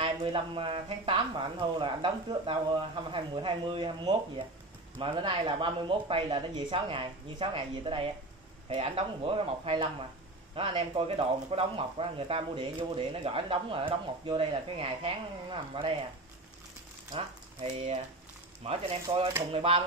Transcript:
25 tháng 8 mà anh hô là anh đóng cước đâu 20, 20, 21 gì à. Mà đến nay là 31 tây là nó về 6 ngày, như 6 ngày về tới đây á. Thì anh đóng bữa cái mộc 25 mà. Đó, anh em coi cái đồ mà có đóng mộc á, người ta mua điện vô bưu điện nó gửi nó đóng rồi nó đóng mộc vô đây là cái ngày tháng nó nằm ở đây à. Đó, thì mở cho anh em coi thùng này 30.